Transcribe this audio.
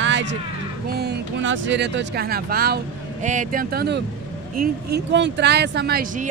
Com o nosso diretor de carnaval, tentando encontrar essa magia.